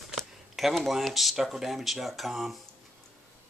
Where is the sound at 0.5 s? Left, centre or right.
Centre.